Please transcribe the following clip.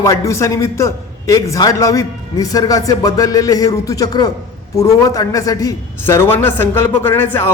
वाढदिवसानिमित्त एक झाड लावीत निसर्गाचे बदललेले हे ऋतुचक्र पूर्ववत आणण्यासाठी सर्वांना संकल्प करण्याचे.